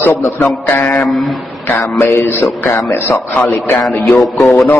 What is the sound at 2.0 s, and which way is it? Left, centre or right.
Mantra, left.